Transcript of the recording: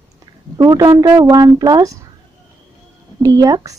Root under 1 plus dx.